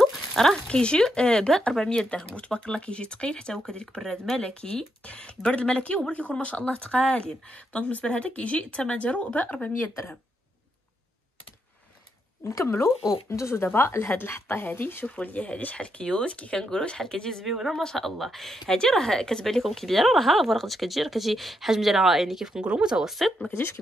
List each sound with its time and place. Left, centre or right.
0.0 s a sound: centre
0.7 s speech: centre
4.4 s speech: left
9.8 s a woman's voice: left
12.4 s speech: left
12.7 s speech: left
13.7 s a woman's voice: left
15.0 s speech: left; by 17.5 s centre
17.5 s speech: centre
23.0 s speech: centre
23.5 s a woman's voice: left